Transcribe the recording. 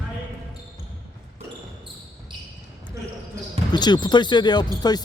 그렇지, 붙어 있어야 돼요. 붙어 있어야.